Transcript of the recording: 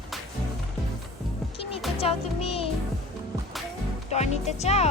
কি নিতে চাও তুমি? টয় নিতে চাও?